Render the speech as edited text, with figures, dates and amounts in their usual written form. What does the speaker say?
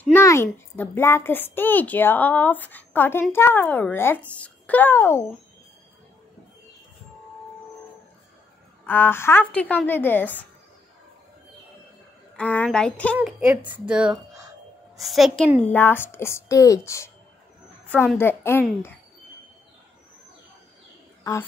9, the black stage of Cotton Tower. Let's go. I have to complete this. And I think it's the second last stage from the end.